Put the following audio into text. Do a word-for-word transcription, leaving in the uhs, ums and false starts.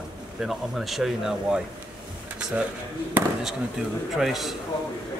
Then I'm gonna show you now why. So I'm just gonna do a trace.